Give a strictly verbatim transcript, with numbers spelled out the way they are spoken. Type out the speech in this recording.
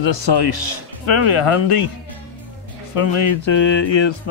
The site. Very handy for me to use.